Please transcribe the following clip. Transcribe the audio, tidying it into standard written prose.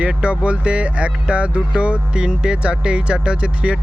এর টপ বলতে একটা, দুটো, তিনটে, চারটে, এই চারটে হচ্ছে থ্রি এর।